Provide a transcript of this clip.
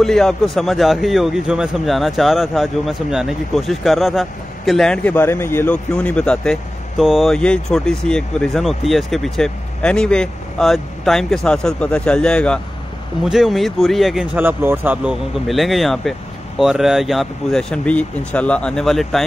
आपको समझ आ गई होगी जो मैं समझाना चाह रहा था, जो मैं समझाने की कोशिश कर रहा था कि लैंड के बारे में ये लोग क्यों नहीं बताते। तो ये छोटी सी एक रीज़न होती है इसके पीछे। एनीवे टाइम के साथ साथ पता चल जाएगा। मुझे उम्मीद पूरी है कि इंशाल्लाह प्लॉट्स आप लोगों को मिलेंगे यहाँ पे, और यहाँ पे पोजीशन भी इंशाल्लाह आने वाले टाइम।